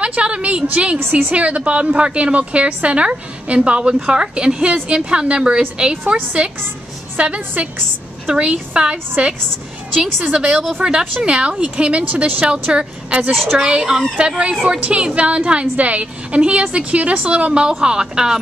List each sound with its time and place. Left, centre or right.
0.0 s a woman's voice: right
12.0 s a woman's voice: right
13.3 s a woman's voice: centre
13.6 s a woman's voice: centre
15.6 s a woman's voice: right; by 18.4 s centre